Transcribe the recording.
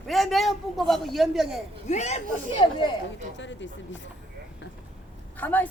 왜 매연 뿜고 가고 연병에 왜 무시해 왜? 여기 돗자리도 있습니다. 가만히.